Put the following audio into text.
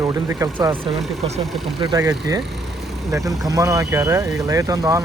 ರೋಡಿಂದ ಕೆಲಸ 70% ಕಂಪ್ಲೀಟ್ ಆಗೈತಿ. ಲೈಟಿನ ಕಂಬನೂ ಹಾಕ್ಯಾರ. ಈಗ ಲೈಟ್ ಒಂದು ಆನ್.